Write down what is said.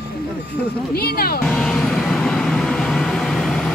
Nino.